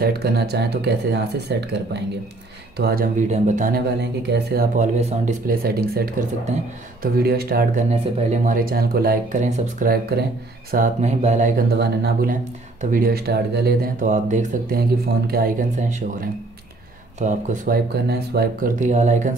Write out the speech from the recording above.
Set करना चाहें तो कैसे यहाँ से सेट कर पाएंगे। तो आज हम वीडियो में बताने वाले हैं कि कैसे आप always on display setting set कर सकते हैं। तो वीडियो स्टार्ट करने से पहले हमारे चैनल को लाइक करें, सब्सक्राइब करें, साथ में ही बेल आइकन दबाना ना भूलें। तो वीडियो स्टार्ट कर लेते हैं। तो आप देख सकते हैं कि फ़ोन के आइकन्स हैं, शो हो रहे हैं। तो आपको स्वाइप करना है, स्वाइप करते ही ऑल आइकन।